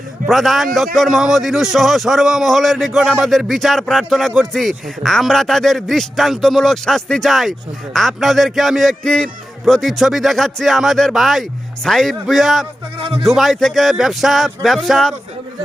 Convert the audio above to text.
প্রধান ডক্টর মোহাম্মদ ইউনূস সহ সর্বমহলের নিকট আমাদের বিচার প্রার্থনা করছি। আমরা তাদের দৃষ্টান্তমূলক শাস্তি চাই। আপনাদেরকে আমি একটি প্রতিচ্ছবি দেখাচ্ছি। আমাদের ভাই সাইব ভুইয়া দুবাই থেকে ব্যবসা।